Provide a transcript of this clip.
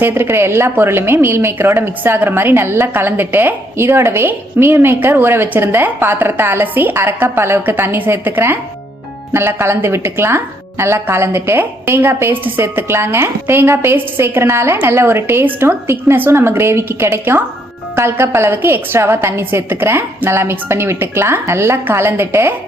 சேர்த்துருக்கிற எல்லா பொருளுமே meal மேக்கரோட mix ஆகுற மாதிரி நல்லா கலந்துட்டு இதோடவே மீல் மேக்கர் ஊற வச்சிருந்த பாத்திரத்தை அலசி அரை கப் அளவுக்கு தண்ணி சேர்த்துக்கிறேன். நல்லா கலந்து விட்டுக்கலாம். நல்லா கலந்துட்டு தேங்காய் பேஸ்ட் சேர்த்துக்கலாங்க. தேங்காய் பேஸ்ட் சேர்க்கறனால நல்ல ஒரு டேஸ்ட்டும் திக்னஸும் நம்ம கிரேவிக்கு கிடைக்கும். 1/4 கப் அளவுக்கு எக்ஸ்ட்ராவா தண்ணி சேர்த்துக்கிறேன். நல்லா மிக்ஸ் பண்ணி விட்டுக்கலாம். நல்லா கலந்துட்டு